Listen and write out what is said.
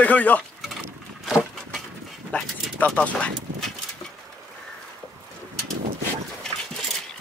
这口油，来，倒出来。